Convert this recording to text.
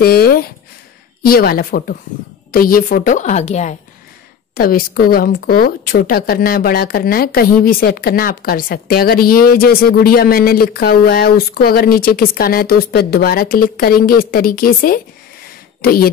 ये वाला फोटो, तो ये फोटो आ गया है। तब इसको हमको छोटा करना है, बड़ा करना है, कहीं भी सेट करना है आप कर सकते हैं। अगर ये जैसे गुड़िया मैंने लिखा हुआ है उसको अगर नीचे खिसकाना है तो उस पर दोबारा क्लिक करेंगे इस तरीके से, तो ये।